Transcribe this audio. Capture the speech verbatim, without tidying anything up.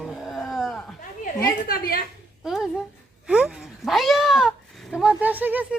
ভাইয়া, তোমার দেশে গেছি।